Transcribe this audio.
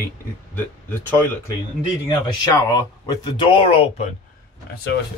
The toilet clean. Indeed, you can have a shower with the door open. So